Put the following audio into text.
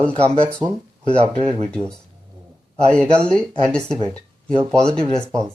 Will come back soon with updated videos. I eagerly anticipate your positive response.